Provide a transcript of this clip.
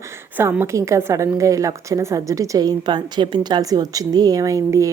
So అమ్మకి ఇంకా సడన్గా ఇలా ఒక చిన్న సర్జరీ చేపించాల్సి వచ్చింది. ఏమైంది?